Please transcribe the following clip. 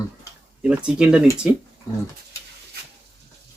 এবার চিকেনটা নিচ্ছি।